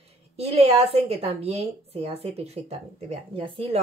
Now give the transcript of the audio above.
Y le hacen que también se hace perfectamente. Vean, y así lo